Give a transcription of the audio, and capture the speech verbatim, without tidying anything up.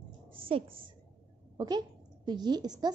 six. Okay, तो ये इसका।